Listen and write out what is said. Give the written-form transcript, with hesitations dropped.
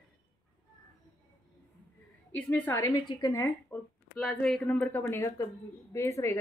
इसमें सारे में चिकन है और प्लाजो एक नंबर का बनेगा, बेस रहेगा।